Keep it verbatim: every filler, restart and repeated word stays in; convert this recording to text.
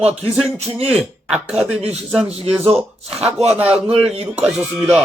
기생충이 아카데미 시상식에서 사관왕을 이룩하셨습니다.